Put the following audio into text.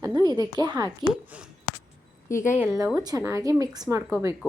ಅನ್ನು ಇದಕ್ಕೆ ಹಾಕಿ ಈಗ ಎಲ್ಲವೂ ಚೆನ್ನಾಗಿ ಮಿಕ್ಸ್ ಮಾಡ್ಕೋಬೇಕು.